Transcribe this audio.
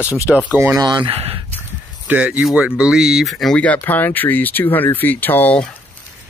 Some stuff going on that you wouldn't believe. And we got pine trees 200 feet tall.